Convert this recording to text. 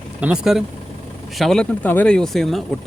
നമസ്കാരം. ഷവർലെറ്റിന്റെ തവേര യൂസ് ചെയ്യുന്ന ഒട്ടുമിക്ക